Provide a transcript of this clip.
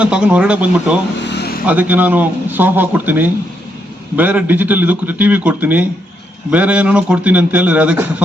ತಗೊಂಡು ಹೊರಗಡೆ ಬಂದ್ಬಿಟ್ಟು ಅದಕ್ಕೆ ನಾನು ಸೋಫಾ ಕೊಡ್ತೀನಿ, ಬೇರೆ ಡಿಜಿಟಲ್ ಇದು ಟಿವಿ ಕೊಡ್ತೀನಿ, ಬೇರೆ ಏನೇನೋ ಕೊಡ್ತೀನಿ ಅಂತ ಹೇಳಿದ್ರೆ ಅದಕ್ಕೆ.